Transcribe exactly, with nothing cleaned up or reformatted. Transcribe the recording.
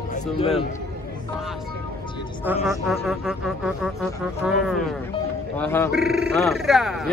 Isso mesmo. Ah, ah, ah, ah, ah, ah, ah, ah, ah, ah. Aham. Ah.